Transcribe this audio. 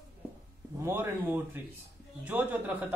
More and more trees. जो जो दरख्त।